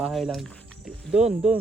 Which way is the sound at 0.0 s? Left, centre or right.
Centre.